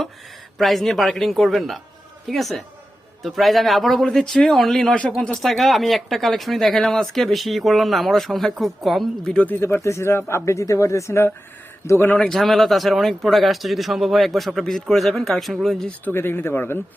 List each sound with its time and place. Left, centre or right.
0.6 s speech: centre
9.5 s speech: left
12.0 s a man's voice: centre
12.3 s speech: centre
16.1 s speech: left